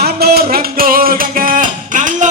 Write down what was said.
ரங்கோகங்க நல்ல.